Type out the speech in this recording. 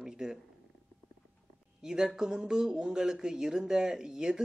இது. இதற்கு முன்பு உங்களுக்கு இருந்த எது